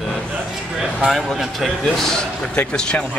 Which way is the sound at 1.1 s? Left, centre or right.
Centre.